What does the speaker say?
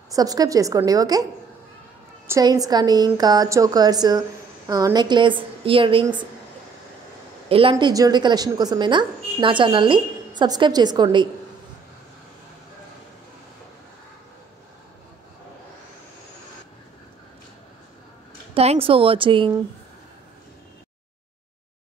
Subscribe చేసుకోండి. Okay, chains కానీ ఇంకా chokers, necklace, ear rings, ఎలాంటి జ్యువెలరీ కలెక్షన్ కోసమైనా నా ఛానల్ని సబ్స్క్రైబ్ చేసుకోండి. Thanks for watching.